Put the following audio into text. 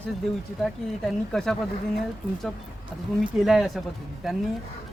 देऊ इच्छिता की त्यांनी कशा पद्धतीने तुमचं आता तुम्ही केलं आहे अशा पद्धतीने त्यांनी.